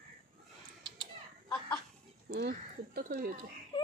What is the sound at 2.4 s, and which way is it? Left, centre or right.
Speech, right.